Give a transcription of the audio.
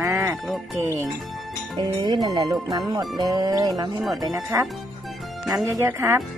มากลูกเก่ง เออนั่นแหละลูกมัมหมดเลยมัมให้หมดเลยนะครับ มัมเยอะๆครับ